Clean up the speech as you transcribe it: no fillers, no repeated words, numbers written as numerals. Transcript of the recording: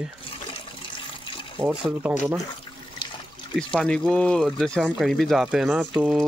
और सच बताऊँ तो ना, इस पानी को जैसे हम कहीं भी जाते हैं ना तो।